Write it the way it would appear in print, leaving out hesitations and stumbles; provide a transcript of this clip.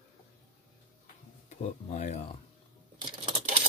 Put my